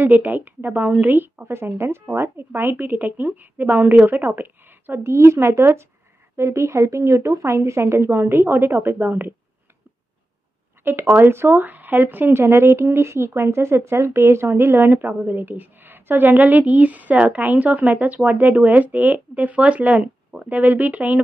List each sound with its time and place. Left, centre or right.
0.0 s a woman's voice: right
10.8 s speech: right
12.3 s speech: right